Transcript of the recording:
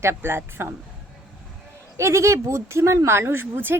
একটা প্ল্যাটফর্ম। এদিকে বুদ্ধিমান মানুষ বুঝে।